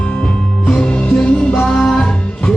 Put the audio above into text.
คิดถึงบ้าน